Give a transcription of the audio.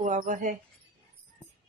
आवऽ हई।